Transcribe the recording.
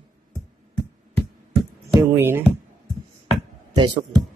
Kơ ngui anai. Tơi sŭk.